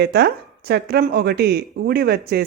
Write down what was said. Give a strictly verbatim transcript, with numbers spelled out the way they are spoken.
చక్రం ఒకటి ఊడి వచ్చే.